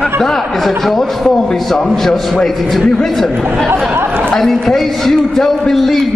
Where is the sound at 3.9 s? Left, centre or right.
Right.